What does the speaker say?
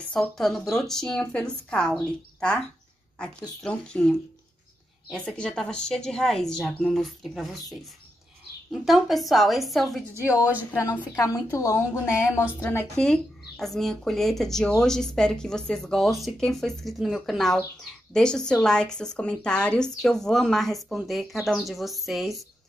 Soltando brotinho pelos caule, tá? Aqui os tronquinhos. Essa aqui já tava cheia de raiz já, como eu mostrei pra vocês. Então, pessoal, esse é o vídeo de hoje, pra não ficar muito longo, né? Mostrando aqui as minhas colheitas de hoje. Espero que vocês gostem. Quem for inscrito no meu canal, deixa o seu like, seus comentários, que eu vou amar responder cada um de vocês.